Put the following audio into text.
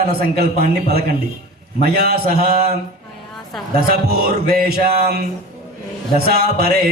సంకల్పాన్ని పలకండి. మయా సహ దశపూర్వేషాం దశాపరే.